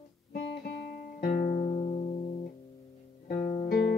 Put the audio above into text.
(no speech)